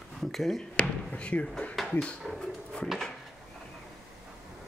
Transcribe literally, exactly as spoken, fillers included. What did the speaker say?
Okay, right here is fridge.